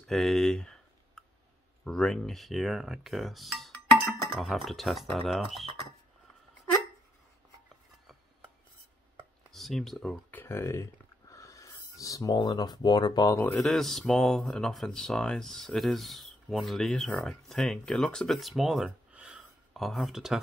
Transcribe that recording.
A ring here, I guess. I'll have to test that out. Seems okay. Small enough water bottle. It is small enough in size. It is 1 liter, I think. It looks a bit smaller. I'll have to test.